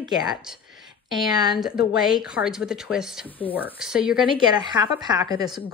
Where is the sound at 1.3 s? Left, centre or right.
Centre.